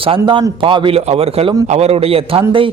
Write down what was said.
சந்தான் பாவிலு அவர்களும் அவருடைய தந்தை